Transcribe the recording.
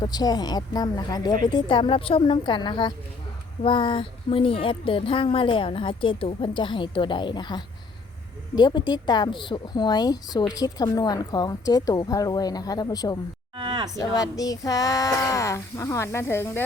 กดแชร์ให้แอดนำนะคะ เดี๋ยวไปติดตามรับชมนำกันนะคะ ว่ามื้อนี้แอดเดินทางมาแล้วนะคะ เจตู่เพิ่นจะให้ตัวใดนะคะ เดี๋ยวไปติดตามหวยสูตรคิดคำนวณของเจ๊ตู่พารวยนะคะท่านผู้ชม สวัสดีค่ะ มาหอดมาถึงเด้อ